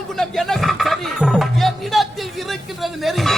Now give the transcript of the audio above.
குணம் எனக்கும் சரி, என் இடத்தில் இருக்கின்றது நெறி.